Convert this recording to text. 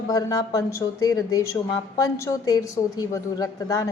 ભરના 75 દેશોમાં 7500થી વધુ રક્તદાન.